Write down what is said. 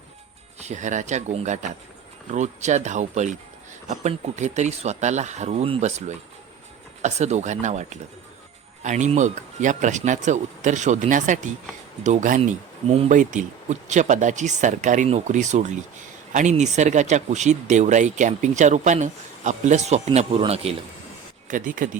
शहराच्या गोंगाटात, रोजच्या धावपळीत आपण कुठेतरी स्वतःला हरवून बसलोय असं दोघांना वाटलं. आणि मग या प्रश्नाचं उत्तर शोधण्यासाठी दोघांनी मुंबईतील उच्च पदाची सरकारी नोकरी सोडली आणि निसर्गाच्या कुशीत देवराई कॅम्पिंगच्या रूपानं आपलं स्वप्न पूर्ण केलं. कधीकधी.